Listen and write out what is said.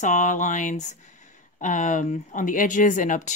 Saw lines on the edges and up.